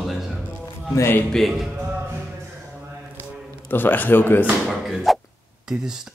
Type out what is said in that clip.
En zo. Nee, pik. Dat is wel echt heel kut. Fuck kut. Dit is het.